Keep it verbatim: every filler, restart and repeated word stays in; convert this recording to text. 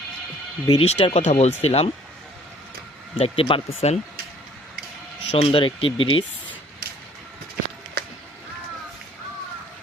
ব্রিজটার কথা বলছিলাম, দেখতে পারতেছেন সুন্দর একটি ব্রিজ।